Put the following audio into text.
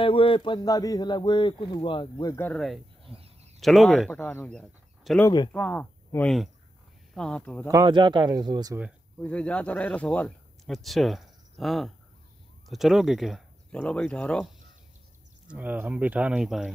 वो 15-20 लाख वो कुछ हुआ वो कर रहे। चलोगे? पठान हो जाए। चलोगे? कहाँ? वहीं। कहाँ पे बता? कहाँ जा कहाँ रहे हो सुबह सुबह? वैसे जा तो रहे रसवल। अच्छा। हाँ। तो चलोगे क्या? चलो भाई ठहरो। हम बिठा नहीं पाएंगे।